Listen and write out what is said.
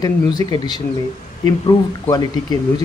Music addition में improved quality के music.